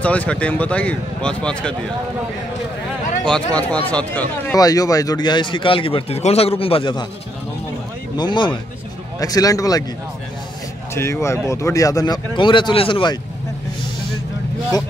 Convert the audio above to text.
40 का टाइम बताएगी, 5-5 का दिया, 5-5 5-7 का। भाई यो भाई जुड़ गया है, इसकी काल की भर्ती थी। कौन सा ग्रुप में बाजा था? नौमा में। एक्सीलेंट में लगी। ठीक भाई, बहुत बढ़िया, धन्यवाद, कॉन्ग्रेचुलेसन भाई।